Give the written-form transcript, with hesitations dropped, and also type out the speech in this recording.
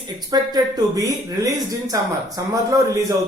Expected to be released in summer. Summer లో release అవుతుంది.